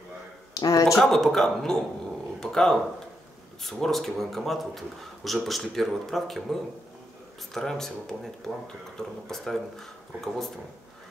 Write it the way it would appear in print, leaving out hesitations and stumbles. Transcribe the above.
Пока Суворовский военкомат, вот уже пошли первые отправки, мы стараемся выполнять план, тот, который нам поставлен руководством.